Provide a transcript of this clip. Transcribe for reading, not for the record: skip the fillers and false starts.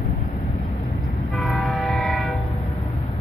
(no speech)